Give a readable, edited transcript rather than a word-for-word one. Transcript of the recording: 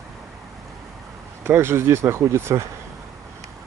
Также здесь находится